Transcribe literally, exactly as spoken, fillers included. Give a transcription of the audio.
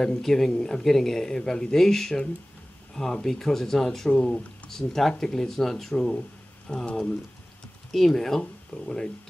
I'm giving, I'm getting a, a validation uh, because it's not a true, syntactically it's not true um, email. But when I